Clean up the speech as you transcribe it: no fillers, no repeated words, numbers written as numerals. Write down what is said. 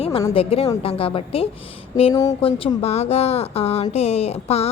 మనం దగ్గరే ఉంటాం కాబట్టి నేను కొంచెం బాగా అంటే.